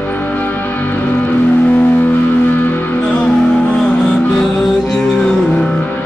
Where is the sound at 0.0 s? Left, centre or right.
Left.